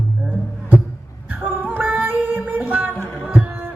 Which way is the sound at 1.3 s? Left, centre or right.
Right.